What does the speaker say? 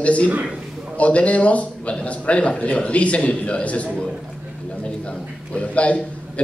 Decir, o tenemos, bueno, tendrá sus problemas, pero digo, lo dicen y ese es el American Way of Life.